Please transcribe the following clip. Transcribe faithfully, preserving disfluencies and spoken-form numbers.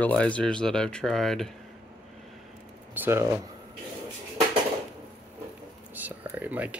Fertilizers that I've tried. So, sorry, my